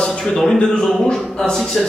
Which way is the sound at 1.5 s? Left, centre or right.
Centre.